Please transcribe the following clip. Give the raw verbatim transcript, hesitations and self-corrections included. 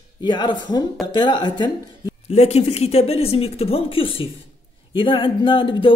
يعرفهم قراءة، لكن في الكتابة لازم يكتبهم cursive. إذا عندنا نبدأ.